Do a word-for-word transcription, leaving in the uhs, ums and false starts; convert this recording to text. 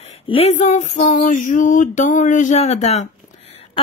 Les enfants jouent dans le jardin.